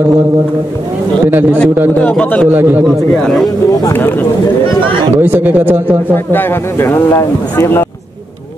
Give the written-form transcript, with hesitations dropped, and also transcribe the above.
Penalty सुटआउटको लागि गइसकेका छन्।